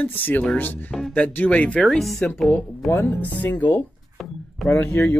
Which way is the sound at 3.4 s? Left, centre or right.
Left.